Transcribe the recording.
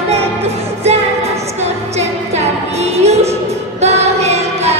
Zaraz skoczę tam i już, bo wielka.